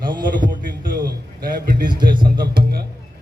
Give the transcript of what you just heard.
November 14 diabetes day సందర్భంగా.